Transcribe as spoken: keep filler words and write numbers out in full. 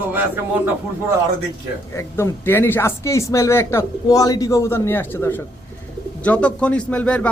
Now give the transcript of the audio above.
ভাই আজকে মনটা ফুরফুরে আরো দেখছে। একদম ড্যানিশ। আজকে ইসমাইল ভাই একটা কোয়ালিটি কবুতর নিয়ে আসছে দর্শক। যতক্ষণ ইসমাইল ভাইয়ের।